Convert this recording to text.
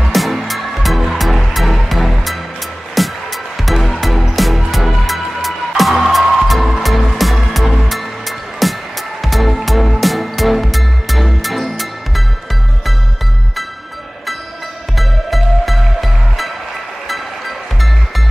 (no speech)